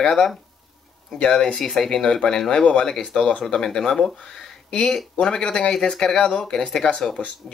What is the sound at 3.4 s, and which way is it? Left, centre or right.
Speech, left.